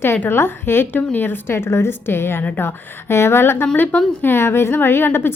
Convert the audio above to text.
ആയിട്ടുള്ള ഏറ്റവും നിയറസ്റ്റ് ആയിട്ടുള്ള ഒരു സ്റ്റേ ആണ് കേട്ടോ. വെള്ളം നമ്മളിപ്പം വരുന്ന വഴി കണ്ടപ്പോൾ.